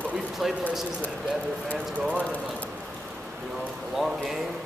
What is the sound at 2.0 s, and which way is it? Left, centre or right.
Speech, centre.